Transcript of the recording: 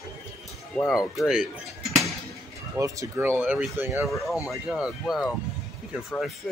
Wow, great. Love to grill everything ever. Oh my God, wow. You can fry fish.